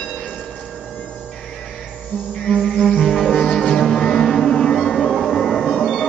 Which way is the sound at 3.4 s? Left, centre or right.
Centre.